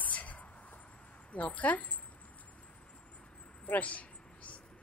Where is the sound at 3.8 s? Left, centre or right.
Left.